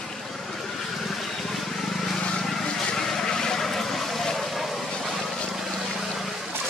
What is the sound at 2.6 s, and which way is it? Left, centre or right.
Vehicle, centre.